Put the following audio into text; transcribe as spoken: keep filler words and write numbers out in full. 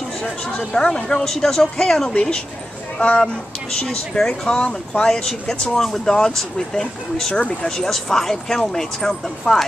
She's a, she's a darling girl. She does okay on a leash. Um, she's very calm and quiet. She gets along with dogs, we think, we sure, because she has five kennel mates, count them, five.